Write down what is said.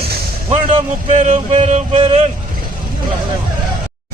1 30 30 30.